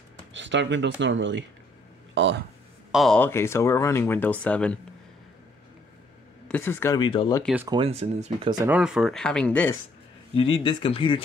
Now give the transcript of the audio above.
Start Windows normally. Oh, okay, so we're running Windows 7. This has got to be the luckiest coincidence, because in order for having this, you need this computer.